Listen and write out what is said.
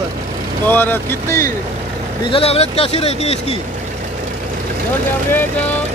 और कितनी diesel average कैसी रहती है इसकी? Diesel average.